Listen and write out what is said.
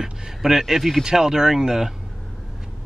But if you could tell during the